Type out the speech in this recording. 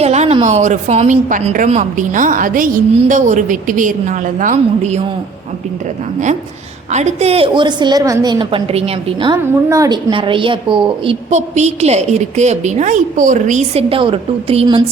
எல்லாம் நம்ம ஒரு ஃபார்மிங் பண்ணுறோம் அப்படின்னா அது இந்த ஒரு வெட்டிவேர்னால தான் முடியும் அப்படின்றதாங்க. அடுத்து ஒரு சிலர் வந்து என்ன பண்ணுறீங்க அப்படின்னா, முன்னாடி நிறைய இப்போ பீக்கில் இருக்குது அப்படின்னா, இப்போ ஒரு ரீசெண்டாக ஒரு 2-3 மந்த்ஸ்.